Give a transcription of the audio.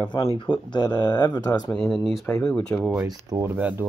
I finally put that advertisement in the newspaper, which I've always thought about doing.